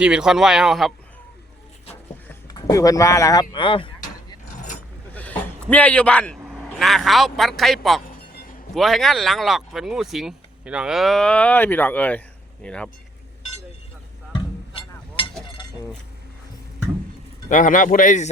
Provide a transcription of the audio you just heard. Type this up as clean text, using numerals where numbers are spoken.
ชีวิตคอนวอยเฮาครับ คือเพิ่นว่าแหละครับเอ้า เมียอยู่บ้านหน้าขาวปัดไข่ปอก ผัวให้งานหลังหลอกเป็นงูสิงพี่น้องเอ้ยพี่น้องเอ้ยนี่นะครับ นะครับนะผู้ใด